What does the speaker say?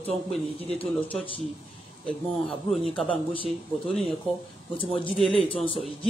Tó ń pè ní Jídé tó lọ chọ́ọ̀chì ẹ̀gbọ́n àbúrò yín Kábàǹgbóṣe bọ̀ tó níyẹn kọ́. Mo ti mọ Jídé eléyìí tó ń sọ yìí.